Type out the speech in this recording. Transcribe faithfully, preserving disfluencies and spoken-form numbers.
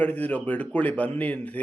ಹೇಳ್ತಿದ್ರು, ಬೇಡ್ಕೊಳ್ಳಿ, ಬನ್ನಿ.